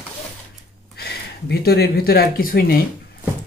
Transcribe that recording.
ভিতরে আর কিছুই নেই।